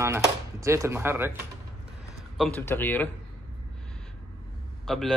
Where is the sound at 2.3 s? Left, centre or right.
Centre.